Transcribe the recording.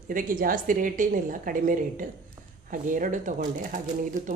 ಇದಕ್ಕೆ ಜಾಸ್ತಿ ರೇಟ್ ಏನಿಲ್ಲ, ಕಡಿಮೆ ರೇಟ್. ಹಾಗೆ ಎರಡು ತಗೊಂಡೆ. ಹಾಗೆಯೇ ಇದು.